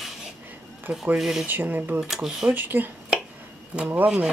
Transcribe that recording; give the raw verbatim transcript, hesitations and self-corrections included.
Какой величины будут кусочки. Нам главное